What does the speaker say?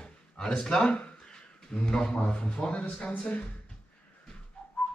Alles klar? Nochmal von vorne das Ganze.